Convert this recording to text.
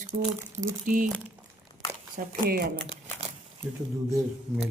Biscuit, রুটি সব খেয়ে গেল। এটা দুধের।